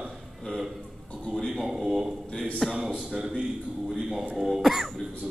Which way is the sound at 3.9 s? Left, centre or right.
Centre.